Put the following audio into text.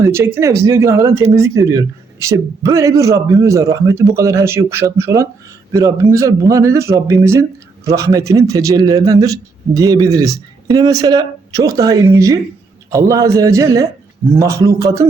Çektin hepsi diyor günahlardan temizlik veriyor. İşte böyle bir Rabbimiz var. Rahmeti bu kadar her şeyi kuşatmış olan bir Rabbimiz var. Bunlar nedir? Rabbimizin rahmetinin tecellilerindendir diyebiliriz. Yine mesela çok daha ilginci Allah Azze ve Celle mahlukatın